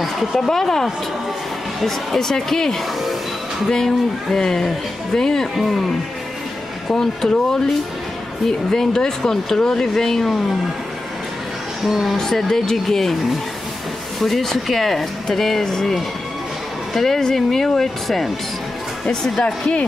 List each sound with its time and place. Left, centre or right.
0.0 s a sound: centre
0.4 s speech: centre
2.1 s speech: centre
6.9 s speech: centre
11.8 s speech: centre
12.2 s speech: centre
14.2 s speech: centre
19.0 s speech: centre